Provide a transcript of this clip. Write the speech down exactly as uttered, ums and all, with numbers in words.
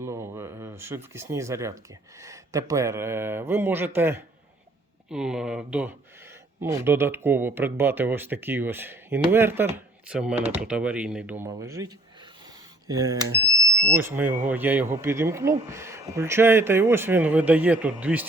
Ну, е, швидкісній зарядки. Тепер е, ви можете м, до, ну, додатково придбати ось такий ось інвертор. Це в мене тут аварійний дома лежить. Е, Ось ми його, я його підімкнув. Включаєте, і ось він видає тут двісті.